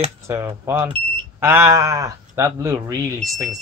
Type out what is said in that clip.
2, 1. Ah, that blue really stings.